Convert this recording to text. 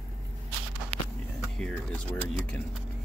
And here is where you can